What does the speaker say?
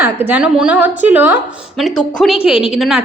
যেন মনে হচ্ছিল মানে তক্ষুনি খেয়ে নি, কিন্তু না।